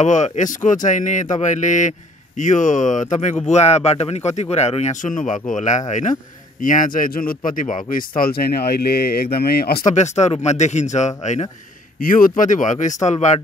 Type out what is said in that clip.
अब यसको चाहिँ नि तपाईँले यो तपाईँको बुवाबाट पनि कति कुराहरू यहाँ सुन्नुभएको होला होइन। यहाँ चाहिँ जुन उत्पत्ति भएको स्थल चाहिँ नि अहिले एकदमै अस्तव्यस्त रूपमा देखिन्छ होइन। यो उत्पत्ति भएको स्थलबाट।